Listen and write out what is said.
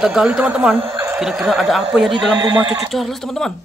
Kita gali teman-teman. Kira-kira ada apa ya di dalam rumah Choo Choo Charles teman-teman?